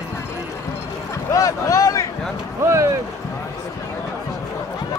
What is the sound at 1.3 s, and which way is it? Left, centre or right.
Boat, left.